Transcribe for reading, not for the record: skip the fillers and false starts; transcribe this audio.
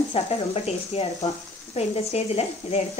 சாப்பிட்டா ரொம்ப டேஸ்டியாக இருக்கும். இப்போ இந்த ஸ்டேஜில் இதை எடுத்து